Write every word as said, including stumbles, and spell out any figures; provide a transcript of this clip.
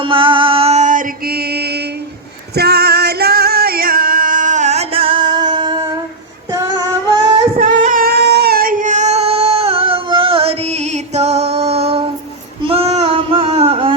मार्गे चालायाला तव साह्यावरी तो मम.